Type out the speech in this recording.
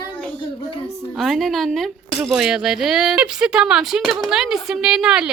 Aynen annem. Kuru boyaları. Hepsi tamam. Şimdi bunların isimlerini halledelim.